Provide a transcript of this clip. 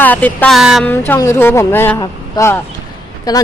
ติดตามช่อง YouTube ผมด้วยนะครับ ก็ กำลัง